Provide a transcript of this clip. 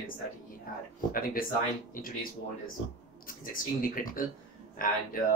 That he had. I think design in today's world is extremely critical, and